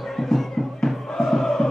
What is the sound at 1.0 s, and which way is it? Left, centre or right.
Choir, centre.